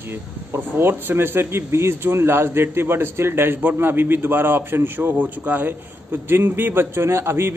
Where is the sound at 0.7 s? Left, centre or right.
Right.